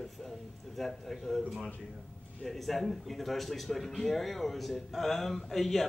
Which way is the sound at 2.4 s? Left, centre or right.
Centre.